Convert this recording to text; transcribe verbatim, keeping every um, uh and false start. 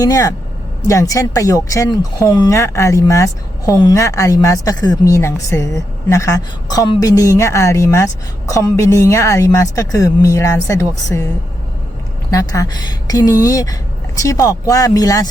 เนี่ยอย่างเช่นประโยคเช่น本があります本がありますก็คือมีหนังสือนะคะコンビニがありますコンビニがありますก็คือมีร้านสะดวกซื้อ นะคะ ทีนี้ ที่บอกว่ามีร้าน